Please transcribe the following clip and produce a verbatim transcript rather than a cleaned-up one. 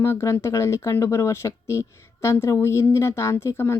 ಗ್ರಂಥಗಳಲ್ಲಿ ಕಂಡುಬರುವ ಶಕ್ತಿ ತಂತ್ರವು ಇಂದಿನ ತಾಂತ್ರಿಕ.